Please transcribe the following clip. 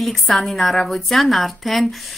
20-ին առավոտյան արդեն։